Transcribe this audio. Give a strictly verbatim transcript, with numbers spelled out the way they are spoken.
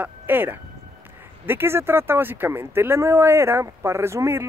Era. ¿De qué se trata básicamente? La nueva era, para resumirlo,